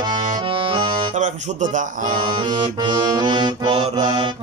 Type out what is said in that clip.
তারপর এখন শুদ্ধ ধা, আমি ভুল করা।